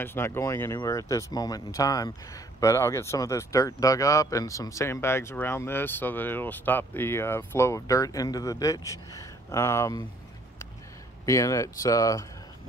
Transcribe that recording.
It's not going anywhere at this moment in time, but I'll get some of this dirt dug up and some sandbags around this so that it'll stop the flow of dirt into the ditch. Being it's